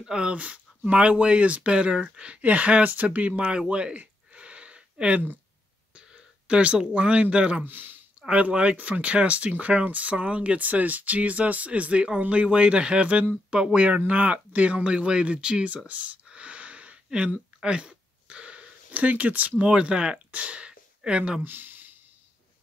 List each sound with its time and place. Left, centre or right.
0.0 s speech: right
0.4 s speech: right
3.5 s speech: right
4.0 s a sound: right
6.9 s speech: right
7.6 s speech: right
8.3 s speech: right
13.5 s speech: centre
13.7 s speech: right
15.9 s a sound: right
18.9 s speech: right
19.6 s speech: right
20.2 s a sound: right
21.5 s a sound: right